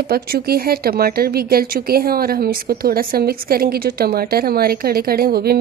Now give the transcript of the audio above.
पक चुकी है, टमाटर भी गल चुके हैं और हम इसको थोड़ा सा मिक्स करेंगे। जो टमाटर हमारे खड़े खड़े हैं वो भी।